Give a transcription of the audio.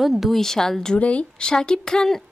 2 সাল জুড়েই শাকিব খান।